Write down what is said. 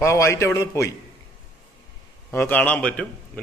അപ്പോൾ ആ വൈറ്റ് അവിടെ നിന്ന് പോയി, നമുക്ക് കാണാൻ പറ്റും.